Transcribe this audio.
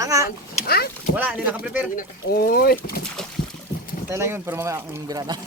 Nga. Ha? Wala, hindi naka-prepare. Uy. Tayo lang yun, pero mamaya ang birada.